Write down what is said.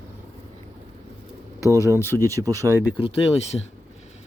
Тоже, он, судячи по шайбі, крутилися.